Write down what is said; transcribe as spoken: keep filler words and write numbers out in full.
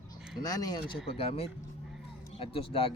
Inani yan siya paggamit. Adto sa dagat.